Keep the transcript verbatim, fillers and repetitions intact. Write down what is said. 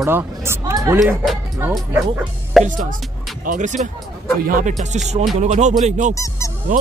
बड़ा बोले no no kill stance aggressive है। तो यहाँ पे टेस्टोस्टेरोन दोनों का। नो बोले नो नो।